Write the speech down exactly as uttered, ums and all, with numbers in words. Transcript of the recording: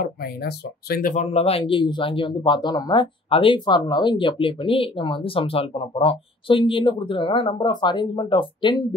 Minus one. So இந்த formula தான் இங்கே யூஸ், அங்கே வந்து பார்த்தோம் நம்ம. அதே ஃபார்முலாவை இங்கே அப்ளை பண்ணி நம்ம வந்து சம் சால்வ் பண்ண போகிறோம். ஸோ இங்கே என்ன கொடுத்துருக்காங்கன்னா number of arrangement of ten.